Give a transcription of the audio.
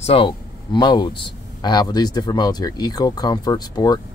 So modes, I have these different modes here: Eco, Comfort, Sport,